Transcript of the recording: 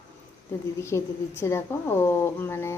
তো দিদি খেতে দিচ্ছে দেখো, ও মানে।